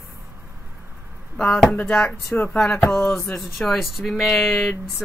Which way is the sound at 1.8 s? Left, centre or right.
Centre.